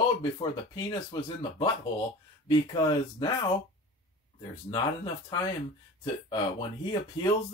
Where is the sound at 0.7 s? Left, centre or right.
Centre.